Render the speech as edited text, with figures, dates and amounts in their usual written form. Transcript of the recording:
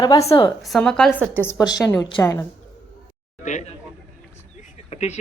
विदर्भासह समकाल सत्यस्पर्श news channel. अतिशय.